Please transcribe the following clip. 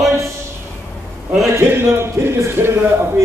Euch, eure Kinder und Kindeskinder auf.